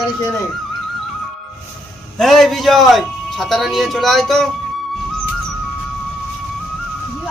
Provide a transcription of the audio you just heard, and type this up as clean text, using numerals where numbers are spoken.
খেয়ে নে। এই বিজয়, ছাতাটা নিয়ে চলে আয় তো।